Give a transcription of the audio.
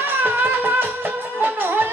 মন।